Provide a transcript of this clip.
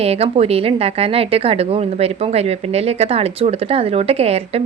വേഗം പൊരിയിൽ ഉണ്ടാക്കാനായിട്ട് കടുകും ഉഴുന്നുപരിപ്പും കരിവേപ്പിന്റെ ഇലയൊക്കെ താളിച്ച് കൊടുത്തിട്ട് അതിലോട്ട് ക്യാരറ്റും.